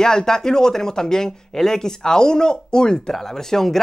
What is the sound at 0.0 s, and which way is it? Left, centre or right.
Speech, centre.